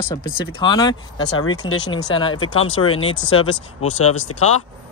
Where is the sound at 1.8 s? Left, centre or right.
Centre.